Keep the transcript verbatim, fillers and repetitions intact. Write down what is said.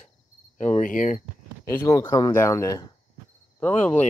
Over here. It's gonna come down to probably.